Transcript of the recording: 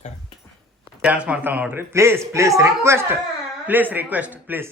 Dance ಮಾಡ್ತಾಳೆ ನೋಡ್ರಿ. Please, please, request, please, request, please.